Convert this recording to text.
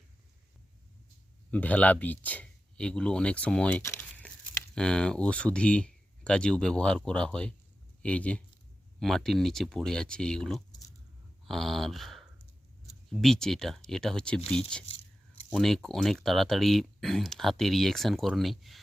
ভেলা বীজ, এগুলো অনেক সময় ওষুধি কাজেও ব্যবহার করা হয়। এই যে মাটির নিচে পড়ে আছে এগুলো। আর বীজ, এটা হচ্ছে বীজ। অনেক অনেক তাড়াতাড়ি হাতে রিয়েকশান করে নেই।